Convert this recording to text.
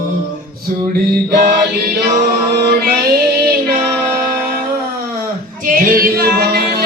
సుడిగాలిలోనైనా. జడివానలోనైనా.